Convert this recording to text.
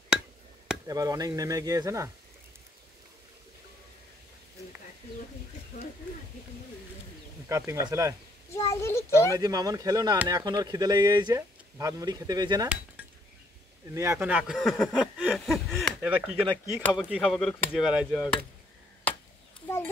এবার অনেক নেমে গিয়েছে না। কার্তিক মাসে লাই তখন এই যে মামন খেলো না, এখন ওর খিদে লেগে গেছে, ভাত মুড়ি খেতে পেয়েছে না, নিয়ে এখন এখন এবার কি কেনা কি খাবো কি খাবো করে খুঁজে বেড়াইছে এখন।